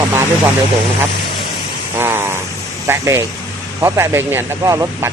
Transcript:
มาด้วยความเร็วสูงนะครับ แตะเบรกพอแตะเบรกเนี่ยแล้วก็รถปัด